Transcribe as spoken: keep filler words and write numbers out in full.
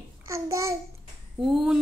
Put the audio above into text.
Uncle. Who.